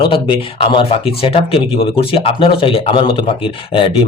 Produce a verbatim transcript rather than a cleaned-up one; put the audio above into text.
থাকবে আমার পাখির সেট আপটি আমি কীভাবে করছি। আপনারাও চাইলে আমার মতন পাখির ডিম।